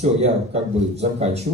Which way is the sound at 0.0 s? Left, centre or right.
Right.